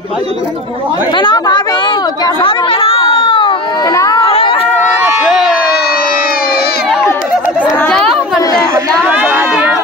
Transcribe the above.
पहनाओ भाभी, भाभी पहनाओ, पहनाओ। जाओ मर जाए।